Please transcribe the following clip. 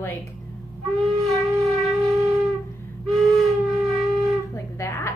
Like that.